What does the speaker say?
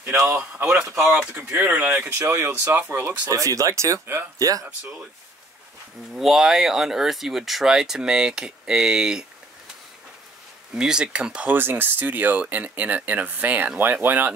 You know, I would have to power up the computer and I can show you what the software looks like. If you'd like to. Yeah. Yeah. Absolutely. Why on earth you would try to make a music composing studio in a van? Why not?